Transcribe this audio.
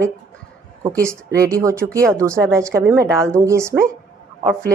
Cookies ready हो चुकी है और दूसरा बैच का भी मैं डाल दूंगी इसमें। और फ्लेम।